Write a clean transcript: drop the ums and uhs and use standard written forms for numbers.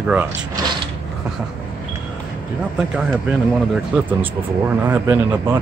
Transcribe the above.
Garage. Do not think I have been in one of their Cliftons before, and I have been in a bunch.